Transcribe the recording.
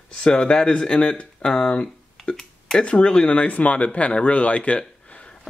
So that is in it. It's really a nice modded pen. I really like it.